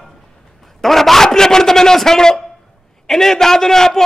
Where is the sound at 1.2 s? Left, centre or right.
Centre.